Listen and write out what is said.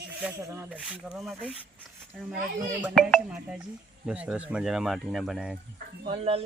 શીતળા માતાના દર્શન કરવા માટે અને અમારા ઘરે બનાવે છે માતાજી. જો, સરસ મજાના માટીના બનાવ્યા છે.